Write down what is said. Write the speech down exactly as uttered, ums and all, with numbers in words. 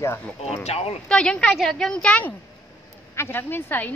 អូចោល តើយើងកាច់ចរិតយើងចាញ់អាចរិតមានស្រី។